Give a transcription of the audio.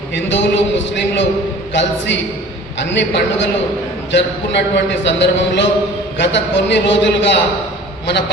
హిందువులు ముస్లింలు కలిసి అన్ని పండుగలు జరుపుకున్నటువంటి సందర్భంలో గత కొన్ని రోజులుగా మన.